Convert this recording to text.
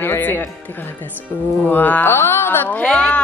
Let's see it. They go like this. Ooh. Wow. Oh, the pig